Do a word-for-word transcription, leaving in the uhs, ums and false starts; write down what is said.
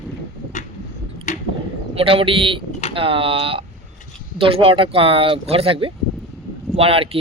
মোটামুটি দশ বারোটা ঘর থাকবে, ওয়ান আর কে।